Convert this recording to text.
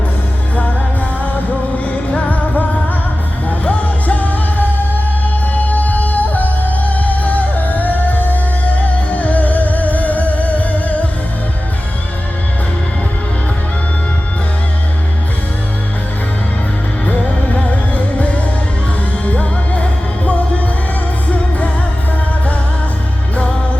사랑하고 있나봐 바보처럼. 흩날리는 기억의 모든 순간마다.